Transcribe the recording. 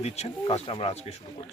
দিচ্ছেন, কাজটা আমরা আজকে শুরু করছি।